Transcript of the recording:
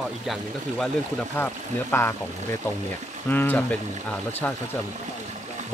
อีกอย่างหนึ่งก็คือว่าเรื่องคุณภาพเนื้อปลาของเบตงเนี่ย จะเป็นรสชาติเขาจะ